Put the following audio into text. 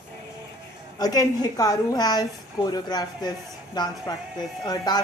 Again, Hikaru has choreographed this dance practice,